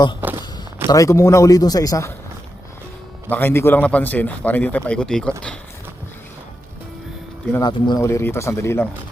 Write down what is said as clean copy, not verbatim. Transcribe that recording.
Try ko muna uli dun sa isa. Baka hindi ko lang napansin, para hindi tayo paikot-ikot. Tingnan natin muna uli rito, sandali lang.